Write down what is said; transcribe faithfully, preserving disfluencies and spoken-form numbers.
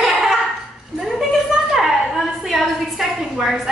But I think it's not bad. Honestly, I was expecting worse.